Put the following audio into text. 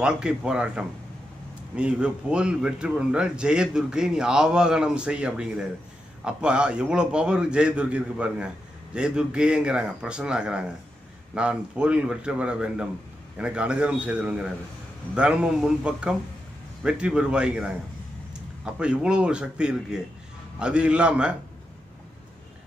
வாழ்க்கை போராட்டம். நீ போரில் வெற்றி பெற்றால் ஜெயதுர்க்கை நீ ஆவாகனம் செய் அப்படிங்கிறாரு. அப்போ எவ்வளோ பவர் ஜெயதுர்க்கை இருக்கு பாருங்க. ஜெயதுர்க்கையேங்கிறாங்க, பிரசன்ன ஆகிறாங்க. நான் போரில் வெற்றி பெற வேண்டும், எனக்கு அனுகிரகம் செய்திருங்கிறாரு. தர்மம் முன்பக்கம் வெற்றி பெறுவாய்ங்கிறாங்க. அப்போ இவ்வளோ ஒரு சக்தி இருக்குது. அது இல்லாமல்.